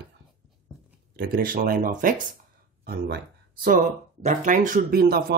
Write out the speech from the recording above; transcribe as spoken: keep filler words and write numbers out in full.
Regression line of x and y. So that line should be in the form.